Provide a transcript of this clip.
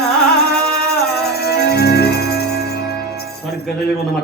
ಸ್ವರ್ಗದಲ್ಲಿರುವ ನಮ್ಮ.